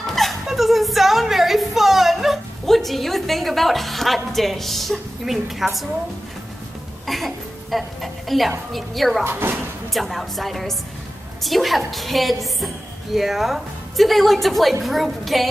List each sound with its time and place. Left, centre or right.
0.0 s music: centre
7.1 s a woman's voice: centre
9.2 s speech: right
9.9 s a woman's voice: centre